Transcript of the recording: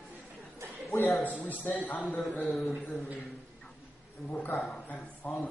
We stay under a volcano and on.